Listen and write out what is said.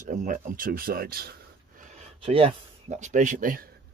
And wet on two sides. So yeah, that's basically.